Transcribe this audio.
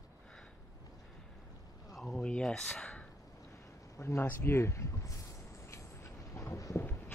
Oh yes, what a nice view.